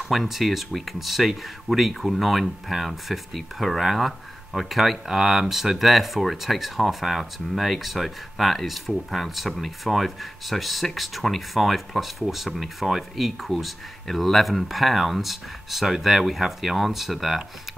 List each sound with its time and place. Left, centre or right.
0.1 s speech: centre